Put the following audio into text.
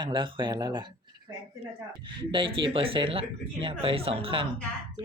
แล้วแขวนแล้วล่ะ แขวนขึ้นแล้วเจ้า ได้กี่เปอร์เซ็นต์ละ เยียะไปสองข้าง